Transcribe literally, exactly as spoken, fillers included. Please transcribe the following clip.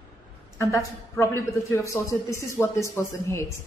And that's probably with the Three of Swords. This is what this person hates.